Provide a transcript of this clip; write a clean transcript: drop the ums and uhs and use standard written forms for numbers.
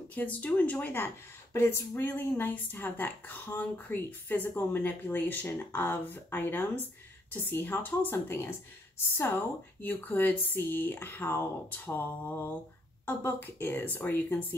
Kids do enjoy that, but it's really nice to have that concrete physical manipulation of items to see how tall something is. So you could see how tall a book is, or you can see